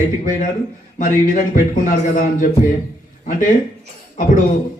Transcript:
బయటికి పోయినారు. మరి ఈ విధంగా పెట్టుకున్నారు కదా అని చెప్పి అంటే అప్పుడు.